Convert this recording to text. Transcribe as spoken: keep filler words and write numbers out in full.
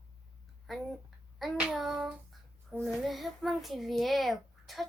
안, 안녕. 오늘은 햇빵티비의 첫